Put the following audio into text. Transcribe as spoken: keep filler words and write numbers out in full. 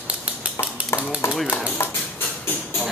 You won't believe it.